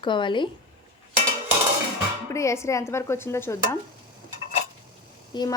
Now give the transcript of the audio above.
కోవాలి. ఇప్పుడు ఎసరు ఎంతవరకు వచ్చిందో చూద్దాం. ఈ.